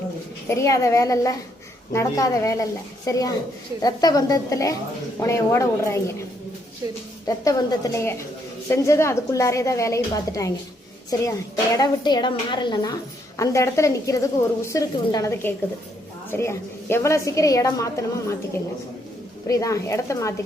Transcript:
தெரியாத வேலை இல்லை, நடக்காத வேலை இல்லை. சரியா? ரத்த பந்தத்தில் உன்னைய ஓட விடுறாங்க. ரத்த பந்தத்திலேயே செஞ்சதும் அதுக்குள்ளாரே தான் வேலையும் பார்த்துட்டாங்க. சரியா? இப்போ இடம் விட்டு இடம் மாறலைன்னா அந்த இடத்துல நிற்கிறதுக்கு ஒரு உசுருக்கு உண்டானது கேட்குது. சரியா? எவ்வளோ சீக்கிரம் இடம் மாற்றணுமோ மாற்றிக்கங்க. புரியுதா? இடத்த மாற்றி.